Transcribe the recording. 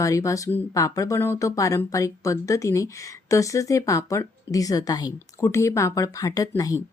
ज्वारीपासून पापड बनवतो पारंपरिक पद्धतीने, तसंच हे पापड दिसत आहे. कुठेही पापड फाटत नाही.